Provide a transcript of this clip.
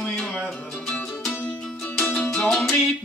Weather. Don't meet.